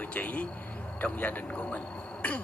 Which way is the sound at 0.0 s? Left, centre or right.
Left.